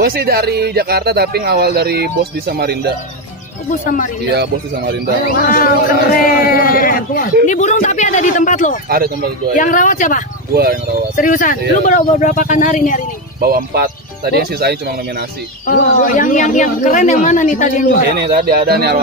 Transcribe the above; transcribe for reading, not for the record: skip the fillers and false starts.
Gue sih dari Jakarta, tapi ngawal dari bos di Samarinda. Oh, bos Samarinda. Iya, bos di Samarinda. Wow, keren. Ini burung tapi ada di tempat lo? Ada tempat gue. Yang rawat siapa? Gue yang rawat. Seriusan? Iya. Lu bawa berapa kanari nih hari ini? Bawa 4. Tadi yang sisanya cuma nominasi. Oh, yang keren yang mana nih tadi yang juara? Ini tadi ada nih.